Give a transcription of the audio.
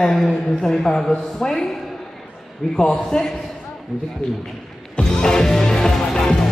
And the semifinals of swing. Recall 6. Music please.